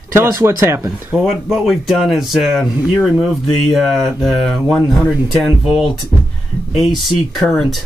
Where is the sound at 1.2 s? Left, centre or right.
Centre.